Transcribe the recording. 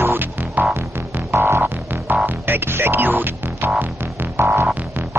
Execute.